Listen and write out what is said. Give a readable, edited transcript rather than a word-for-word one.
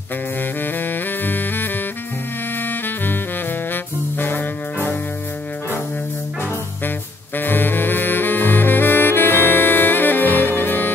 (no speech)